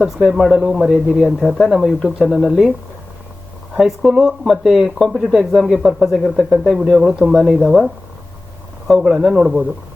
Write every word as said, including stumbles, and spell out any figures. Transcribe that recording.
Subscribe ಮಾಡಲು ಮರೆಯದಿರಿ ಅಂತ ಹೇಳ್ತಾ, ನಮ್ಮ ಯೂಟ್ಯೂಬ್ ಚಾನಲ್ನಲ್ಲಿ ಹೈಸ್ಕೂಲು ಮತ್ತು ಕಾಂಪಿಟೇಟಿವ್ ಎಕ್ಸಾಮ್ಗೆ ಪರ್ಪಸ್ ಆಗಿರ್ತಕ್ಕಂಥ ವಿಡಿಯೋಗಳು ತುಂಬಾ ಇದ್ದಾವೆ, ಅವುಗಳನ್ನು ನೋಡ್ಬೋದು.